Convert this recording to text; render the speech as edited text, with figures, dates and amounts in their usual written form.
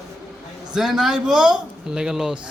যে নাইবো লেগা লস।